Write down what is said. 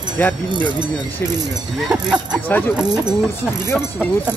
Ya bilmiyor, bilmiyor, bir şey bilmiyor. Sadece uğursuz biliyor musun? Uğursuz.